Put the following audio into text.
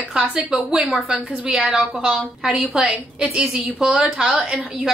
Classic, but way more fun because we add alcohol. How do you play? It's easy. You pull out a tile and you have